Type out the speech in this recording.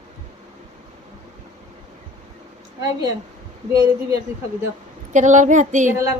এই বিয়ান বিয়ে দিবি আর তুই খাবি দাও। কেরালার বেহাতি। কেরালার।